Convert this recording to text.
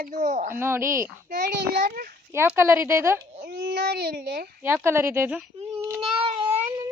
ಅದು. ನೋಡಿ. ನೋಡಿ ಇಲ್ಲ. ಯಾವ ಕಲರ್ ಇದೆ ಇದು? ನೋಡಿ ಇಲ್ಲಿ. ಯಾವ ಕಲರ್ ಇದೆ ಇದು?